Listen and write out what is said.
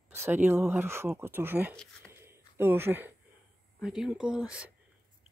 Посадила в горшок, вот уже тоже один колос.